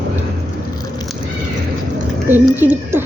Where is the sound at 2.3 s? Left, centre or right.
Centre.